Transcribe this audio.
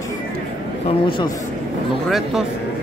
Son muchos los retos.